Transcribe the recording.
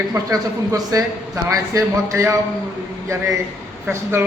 Headmaster কাছে phone করছে, জানাইছে মদ খাইয়া ইয়ারে প্যাসেঞ্জার।